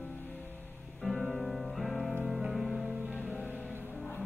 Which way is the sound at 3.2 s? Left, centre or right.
Left.